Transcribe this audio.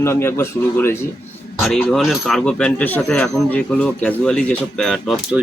আমি একবার শুরু করেছি। আর এই ধরনের কার্গো প্যান্টের সাথে এখন যেগুলো ক্যাজুয়ালি যেসব টপ চলছে।